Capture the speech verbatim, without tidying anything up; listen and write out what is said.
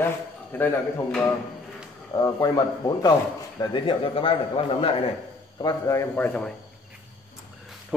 Thì đây là cái thùng uh, quay mật bốn cầu để giới thiệu cho các bác để các bác nắm lại này. Các bác đây, em quay trong này.